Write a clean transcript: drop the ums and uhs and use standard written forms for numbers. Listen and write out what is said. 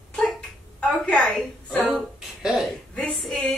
Click. Okay. So Okay. This is.